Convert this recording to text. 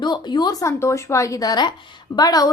ಇವ್ರು ಸಂತೋಷವಾಗಿದ್ದಾರೆ. ಬಟ್ ಅವ್ರ.